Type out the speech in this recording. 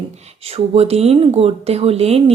শুভ দিন গড়তে হলে।